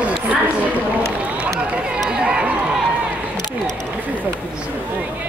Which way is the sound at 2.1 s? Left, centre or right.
Centre.